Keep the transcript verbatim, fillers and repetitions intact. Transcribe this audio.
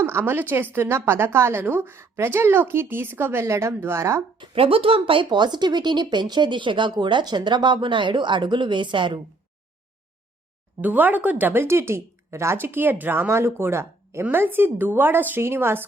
అమలు చేస్తున్న పథకాలను ప్రజల్లోకి తీసుకువెళ్లడం ద్వారా ప్రభుత్వంపై పాజిటివిటీని పెంచే దిశగా కూడా చంద్రబాబు నాయుడు అడుగులు వేశారు. దువ్వాడకు డబుల్ డ్యూటీ, రాజకీయ డ్రామాలు కూడా. ఎమ్మెల్సీ దువ్వాడ శ్రీనివాస్.